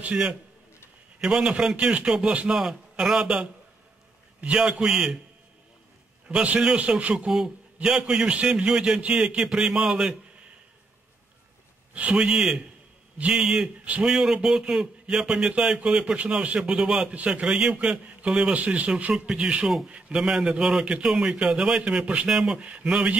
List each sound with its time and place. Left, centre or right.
0.0 s speech: centre
6.2 s a man's voice: right
7.3 s speech: centre
11.9 s speech: centre